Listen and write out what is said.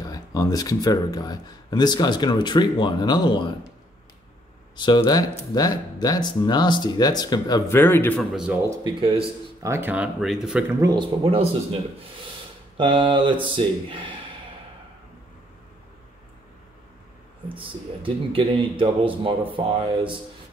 Guy, on this Confederate guy. And this guy's going to retreat one, another one. So that's nasty. That's a very different result because I can't read the freaking rules. But what else is new? Let's see. Let's see. I didn't get any doubles modifiers.